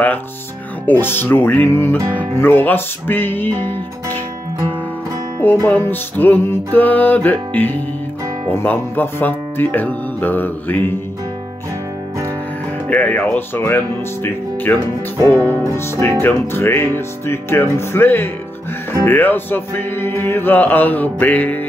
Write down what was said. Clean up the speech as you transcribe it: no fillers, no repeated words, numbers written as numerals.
Vers och slog in några spik. Och man struntade i om man var fattig eller rik. Ja, och så en stycken, två stycken, tre stycken fler. Ja, så fyra arbetare.